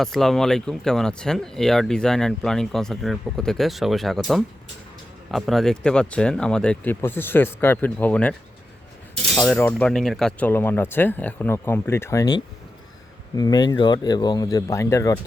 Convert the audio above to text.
আসসালামু আলাইকুম, কেমন আছেন? AR design and planning কনসালটেন্টের পক্ষ থেকে সবাই স্বাগতম। আপনারা দেখতে পাচ্ছেন আমাদের একটি 2500 স্কোয়ার ফিট ভবনের ছাদের রড বান্ডিংয়ের কাজ চলমান আছে, এখনও কমপ্লিট হয়নি। মেইন রড এবং যে বাইন্ডার রড।